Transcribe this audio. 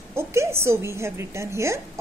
Okay, so we have written here.